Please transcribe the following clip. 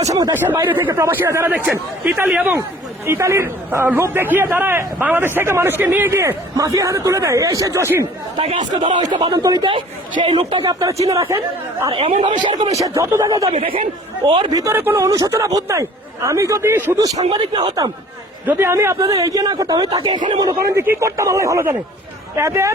এবং দেশের বাইরে থেকে প্রবাসীরা যারা দেখছেন, ইতালি এবং ইতালির লোভ দেখিয়ে যারা বাংলাদেশ থেকে মানুষকে নিয়ে গিয়ে মাফিয়ার হাতে তুলে দেয়, এই সে জসিম, তাকে আজকে ধরা হয়েছে বাদামতলীতে। সেই লোকটাকে আপনারা চিনে রাখেন। আর এমন ভাবে শেয়ার করবেন, সে যত জায়গায় যাবে, দেখেন ওর ভিতরে কোনো অনুশোচনা বোধ নাই। আমি যদি শুধু সাংবাদিক না হতাম, যদি আমি আপনাদের এগিয়ে না করতাম, আমি তাকে এখানে মনে করেন যে কি করতাম আল্লাহ ভালো জানে। এদের।